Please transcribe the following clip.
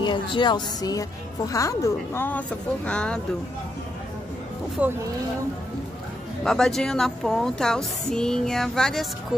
De alcinha. Forrado? Nossa, forrado. Um forrinho. Babadinho na ponta, alcinha, várias cores.